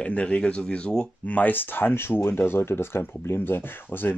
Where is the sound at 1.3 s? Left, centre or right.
Left.